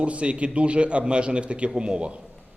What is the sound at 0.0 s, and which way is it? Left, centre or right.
A man's voice, right.